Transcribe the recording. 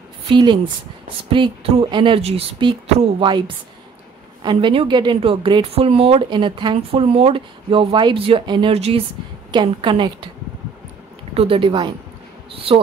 feelings, speak through energy, speak through vibes. And when you get into a grateful mode, in a thankful mode, your vibes, your energies can connect to the divine. So